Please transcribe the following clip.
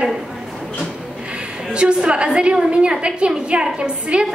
Чувство озарило меня таким ярким светом.